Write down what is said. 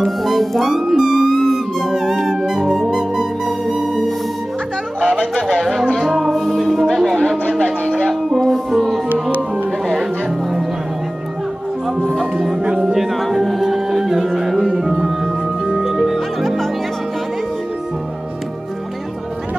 啊，咱阁5分钟，阁5分钟来坐车，阁5分钟。没有时间啊。